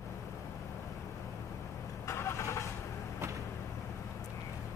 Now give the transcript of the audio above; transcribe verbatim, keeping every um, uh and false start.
(no speech)